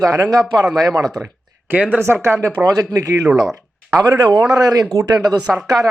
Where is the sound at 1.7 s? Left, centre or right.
Right.